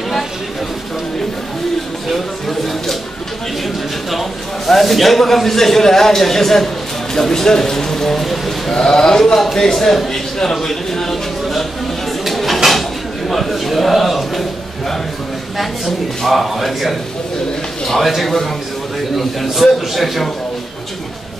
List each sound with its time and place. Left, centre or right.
2.0 s a sound: centre
4.1 s a man's voice: centre
8.7 s a man's voice: left
12.3 s a sound: centre
13.3 s a man's voice: centre
15.5 s a man's voice: centre
19.1 s a man's voice: centre